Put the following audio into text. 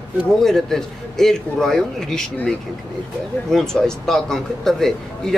Ու հողերը տենց երկու ռայոնը լիշնի մենք ենք ներկայացրել, ոնց է այս տականքը տվել։ Իր։